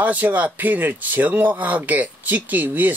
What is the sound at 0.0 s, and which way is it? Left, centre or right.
Speech, centre.